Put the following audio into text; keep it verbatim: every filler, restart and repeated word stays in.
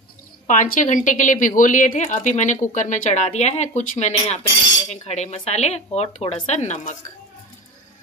पाँच छः घंटे के लिए भिगो लिए थे, अभी मैंने कुकर में चढ़ा दिया है। कुछ मैंने यहाँ पे ले लिए हैं खड़े मसाले और थोड़ा सा नमक।